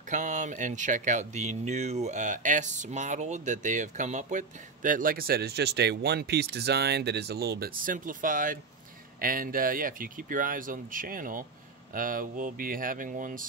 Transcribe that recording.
And check out the new S model that they have come up with. That, like I said, is just a one-piece design that is a little bit simplified. And yeah, if you keep your eyes on the channel, we'll be having one